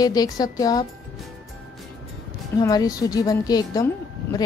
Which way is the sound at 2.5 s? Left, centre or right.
Centre.